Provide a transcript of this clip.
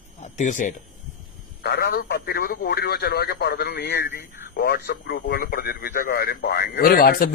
തീർച്ചയായിട്ടും. കാരണം അത് 10-20 കോടി രൂപ ചെലവാക്കിയ പടത്തിന് നീ എഴുതി വാട്സപ്പ് ഗ്രൂപ്പുകളിൽ പ്രചരിപ്പിച്ച കാര്യം ഭയങ്കര ഒരു വാട്സപ്പ്.